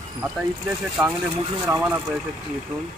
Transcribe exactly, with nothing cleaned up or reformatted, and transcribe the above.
आतां इतलेशे कांगले मुठीन रावना पळय अशे हितून.